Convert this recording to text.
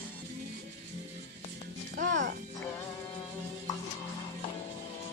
ก็